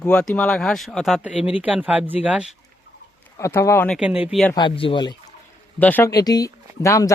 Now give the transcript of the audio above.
Guatemala ঘাস অর্থাৎ American 5G ঘাস, অথবা অনেকে নেপিয়ার 5G বলে। দর্শক, এটি দাম।